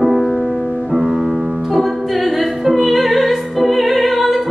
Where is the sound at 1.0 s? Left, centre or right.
Centre.